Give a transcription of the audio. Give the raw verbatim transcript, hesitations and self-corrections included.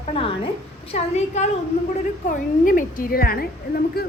ആണ്. പക്ഷെ അതിനേക്കാൾ ഒന്നും കൂടെ ഒരു കുറഞ്ഞ മെറ്റീരിയലാണ് നമുക്ക്.